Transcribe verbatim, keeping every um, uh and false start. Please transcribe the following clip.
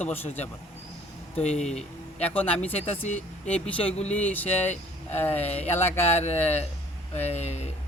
বছর যাবত। তো এই এখন আমি চাইতাছি এই বিষয়গুলি সে আহ, এলাকার আহ,